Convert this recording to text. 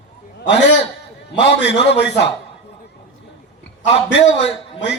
અને મા મહિનો વૈશાખ, આ 2 મહિના.